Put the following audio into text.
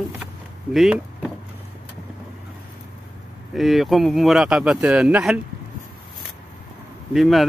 لي يقوموا بمراقبة النحل. لماذا؟